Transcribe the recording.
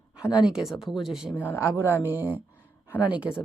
하나님께서 복을 주시면 아브라함이 하나님께서.